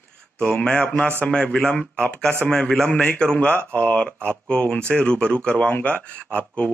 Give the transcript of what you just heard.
तो मैं अपना समय विलंब, आपका समय विलंब नहीं करूंगा और आपको उनसे रूबरू करवाऊंगा। आपको।